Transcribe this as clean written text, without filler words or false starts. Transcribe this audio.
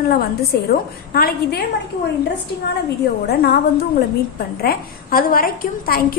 வந்து சேரும். நாளைக்கு இதே மணிக்கு ஒரு இன்ட்ரெஸ்டிங்கான வீடியோவோட நான் வந்து உங்களை மீட் பண்ணுறேன். அது வரைக்கும் thank you.